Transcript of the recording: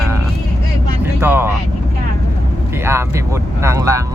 พี่ต่อ พี่อาร์มพี่บุตรนางลัง